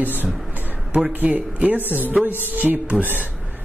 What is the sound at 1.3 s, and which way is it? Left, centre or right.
Music, right.